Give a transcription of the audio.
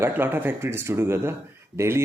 Got lot of activities to do కదా. Daily.